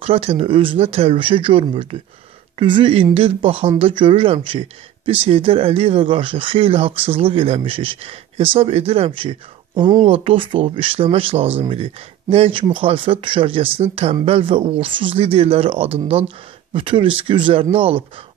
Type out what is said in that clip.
Demokratiyanı özünə təhlükə görmürdü. Düzü indi baxanda görürəm ki, biz Heydər Əliyevə qarşı xeyli haqsızlıq eləmişik. Hesab edirəm ki, onunla dost olub işləmək lazım idi. Nəinki müxalifət düşərgəsinin tənbəl və uğursuz liderləri adından bütün riski üzərinə alıb.